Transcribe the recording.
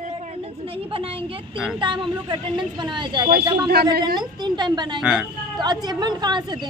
Attendance नहीं बनाएंगे, 3 time हम लोग अटेंडेंस बनाया जाएगा। जब हम लोग अटेंडेंस 3 टाइम बनाएंगे तो अचीवमेंट कहाँ से देंगे?